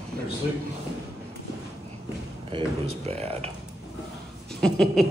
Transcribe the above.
Sleep. It was bad.